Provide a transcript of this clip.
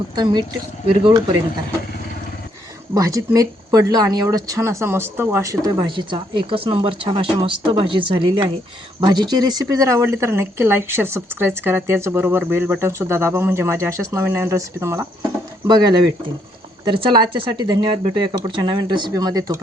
फक्त मीठ विरघळूपर्यंत. भाजीत मीठ पडलं आणि एवढं छान असा मस्त वास येतोय भाजीचा. एकच नंबर छान अशी मस्त भाजी झालेली आहे. भाजीची रेसिपी जर आवडली तर नक्की like, share, subscribe करा. त्याचबरोबर बेल बटनसुद्धा दाबा, म्हणजे माझ्या अशाच नवीन नवीन रेसिपी तुम्हाला बघायला भेटतील. तर चला, आजच्यासाठी धन्यवाद. भेटू एका पुढच्या नवीन रेसिपीमध्ये. तो.